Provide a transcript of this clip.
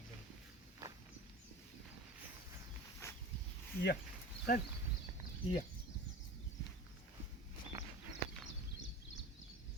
या, चल या.